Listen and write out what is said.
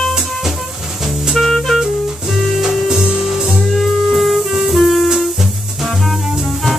(no speech)